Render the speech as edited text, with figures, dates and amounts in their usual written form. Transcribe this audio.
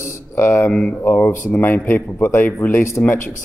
Are obviously the main people, but they've released a metric